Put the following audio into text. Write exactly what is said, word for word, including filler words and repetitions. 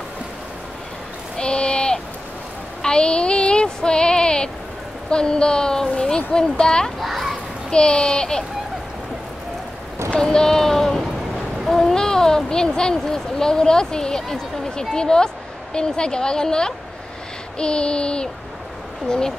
Eh, ahí fue cuando me di cuenta que eh, cuando uno piensa en sus logros y, y sus objetivos, piensa que va a ganar. Y de mi